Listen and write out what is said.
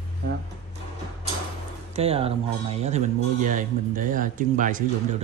Đó. Cái đồng hồ này thì mình mua về mình để trưng bày sử dụng đều.